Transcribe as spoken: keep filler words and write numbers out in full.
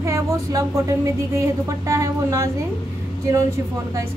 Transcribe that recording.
है वो slub cotton में दी गई है। दुपट्टा है वो नाजरीन चिनोन शिफॉन का।